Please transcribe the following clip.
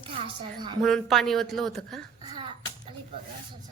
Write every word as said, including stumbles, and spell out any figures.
असं झालं. म्हणून पाणी ओतलं होतं का? हा, आणि बघ असं.